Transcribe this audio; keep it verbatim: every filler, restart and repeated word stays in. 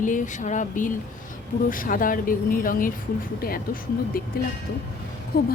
সারা বিল পুরো সাদা আর বেগুনি রঙের ফুল ফুটে এত সুন্দর দেখতে লাগতো, খুব।